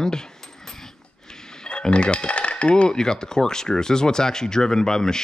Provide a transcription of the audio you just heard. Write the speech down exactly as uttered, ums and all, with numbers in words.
And you got the, ooh, you got the corkscrews. This is what's actually driven by the machine.